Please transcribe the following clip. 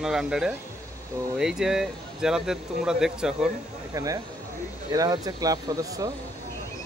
আন্ডারে। তো এই যে যারাদের তোমরা দেখছো এখন এখানে, এরা হচ্ছে ক্লাব সদস্য।